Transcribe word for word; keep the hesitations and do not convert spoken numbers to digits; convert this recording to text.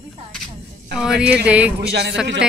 और ये देख सकते।